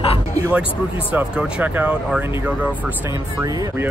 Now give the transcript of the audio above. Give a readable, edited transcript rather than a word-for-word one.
If you like spooky stuff, go check out our Indiegogo for Stain Free. We